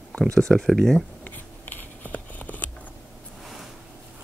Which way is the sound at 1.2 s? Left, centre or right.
Left.